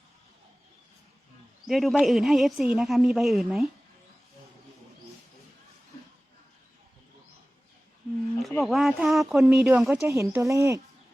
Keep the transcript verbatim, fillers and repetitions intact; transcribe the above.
เดี๋ยวดูใบอื่นให้ FC นะคะ มีใบอื่นไหมอืมเขาบอกว่าถ้าคนมีดวงก็จะเห็นตัวเลข